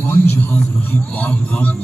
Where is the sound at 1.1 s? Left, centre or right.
Left.